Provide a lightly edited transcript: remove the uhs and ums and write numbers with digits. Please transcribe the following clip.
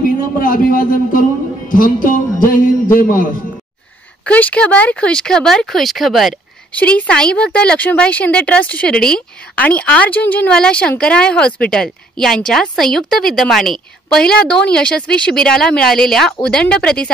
विनम्र अभिवादन करून थांबतो. जय हिंद, जय महाराष्ट्र. खुशखबर, खुशखबर, खुशखबर. श्री साई भक्त लक्ष्मीबाई शिंदे ट्रस्ट शिर्डी आणि आर झुनझुनवाला शंकराय हॉस्पिटल यांच्या संयुक्त विद्यमाने पहिल्या दोन यशस्वी शिबिराला मिळालेल्या उदंड प्रतिसाद.